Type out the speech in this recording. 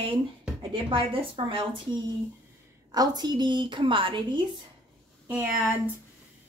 I did buy this from LTD Commodities, and